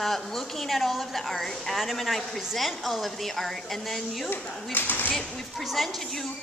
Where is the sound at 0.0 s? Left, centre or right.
Centre.